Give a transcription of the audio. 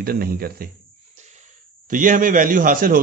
नहीं करते। तो ये हमें वैल्यू हासिल हो।